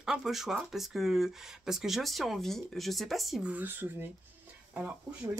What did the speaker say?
Un pochoir parce que j'ai aussi envie, je sais pas si vous vous souvenez. Alors, où je l'ai?